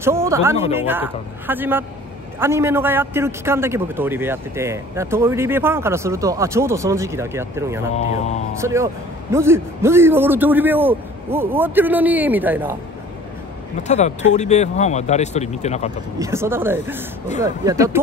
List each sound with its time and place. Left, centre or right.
0.0 s a man's voice: centre
13.8 s speech: centre
16.2 s a man's voice: centre